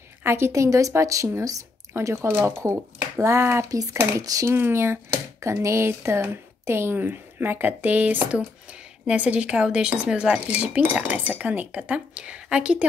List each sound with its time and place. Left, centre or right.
0.2 s a woman's voice: right
2.0 s speech: right
4.2 s speech: right
4.5 s speech: right
7.0 s speech: right; by 12.8 s centre